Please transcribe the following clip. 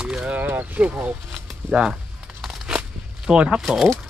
Sư phụ. Dạ. Cô tháp cổ.